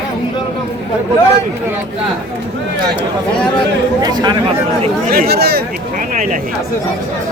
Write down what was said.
5.5। খানা।